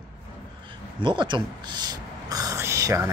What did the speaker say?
뭐가 좀 희한해.